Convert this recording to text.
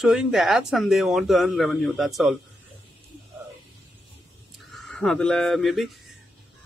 Showing the ads and they want to earn revenue, that's all. அதில் maybe.